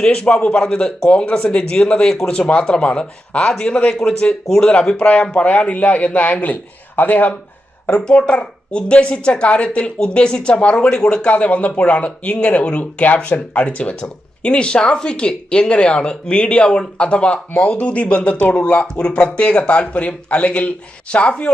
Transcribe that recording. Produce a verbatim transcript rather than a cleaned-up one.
സുരേഷ് ബാബു പറഞ്ഞത് കോൺഗ്രസിന്റെ ജീർണതയെക്കുറിച്ച് മാത്രമാണ്. ആ ജീർണതയെക്കുറിച്ച് കൂടുതൽ അഭിപ്രായം പറയാനില്ല എന്ന ആംഗിളിൽ അദ്ദേഹം റിപ്പോർട്ടർ ഉദ്ദേശിച്ച കാര്യത്തിൽ ഉദ്ദേശിച്ച മറുപടി കൊടുക്കാതെ വന്നപ്പോഴാണ് ഇങ്ങനെ ഒരു ക്യാപ്ഷൻ അടിച്ചു വെച്ചത്. ഇനി ഷാഫിക്ക് എങ്ങനെയാണ് മീഡിയ വൺ അഥവാ മൗദൂദി ബന്ധത്തോടുള്ള ഒരു പ്രത്യേക താല്പര്യം, അല്ലെങ്കിൽ ഷാഫിയോട്?